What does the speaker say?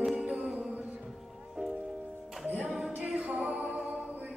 Windows, empty hallways.